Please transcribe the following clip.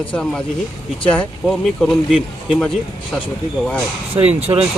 माझी ही इच्छा आहे व मी करून देईन, ही माझी शाश्वती गवाह आहे. Sir, insurance.